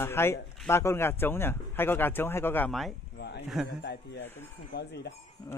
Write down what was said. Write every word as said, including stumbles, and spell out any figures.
Hai ba con gà trống nhỉ? Hai con gà trống, hai con gà mái. Và anh hiện tại thì cũng không có gì đâu.